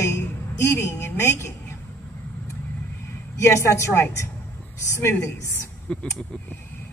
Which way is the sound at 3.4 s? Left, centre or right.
Left.